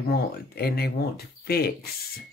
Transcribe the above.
Want to fix.